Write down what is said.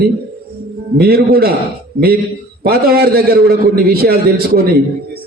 మీరు కూడా మీ పాతవారి దగ్గర కూడా కొన్ని విషయాలు తెలుసుకొని.